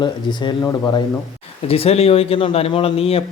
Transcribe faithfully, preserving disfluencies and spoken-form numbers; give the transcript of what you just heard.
ജിസേലിനോട് പറയുന്നു. ജിസേൽ ചോദിക്കുന്നുണ്ട്, അനുമോളെ നീ.